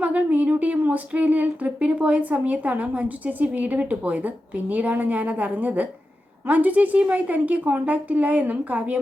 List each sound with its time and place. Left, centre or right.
0.0 s speech: right